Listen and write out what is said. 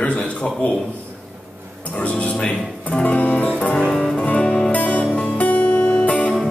Isn't it? It's quite warm. Or is it just me?